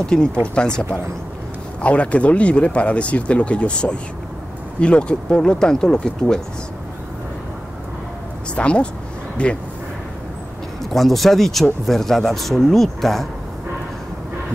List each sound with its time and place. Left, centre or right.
0.0 s speech: centre
8.5 s speech: centre
10.8 s speech: centre